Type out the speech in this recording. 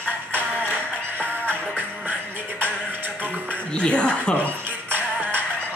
Yo.